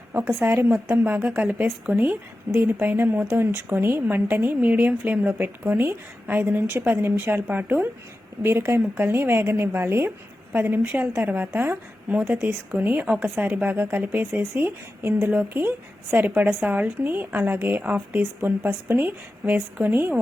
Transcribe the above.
ఒకసారి మొత్తం బాగా కలిపేసుకుని దీనిపైన మూత ఉంచుకొని మంటని మీడియం ఫ్లేమ్లో పెట్టుకొని 5 నుంచి 10 నిమిషాల పాటు బీరకాయ ముక్కల్ని వేగనివ్వాలి. 10 నిమిషాల తర్వాత మూత తీసుకుని ఒకసారి బాగా కలిపేసేసి ఇందులోకి సరిపడ సాల్ట్ని అలాగే half tea spoon పసుపుని వేసుకొని.